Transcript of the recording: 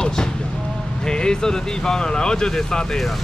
奇啊，黑黑色的地方啊，来，我就一个沙地啦。